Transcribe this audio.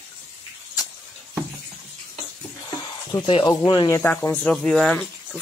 Tutaj ogólnie taką zrobiłem. Tu.